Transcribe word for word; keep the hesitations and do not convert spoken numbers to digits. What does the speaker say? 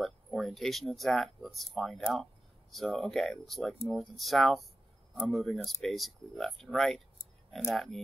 What orientation it's at. Let's find out. So, okay, it looks like north and south are moving us basically left and right, and that means